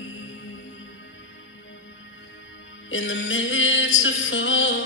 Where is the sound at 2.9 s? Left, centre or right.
Left.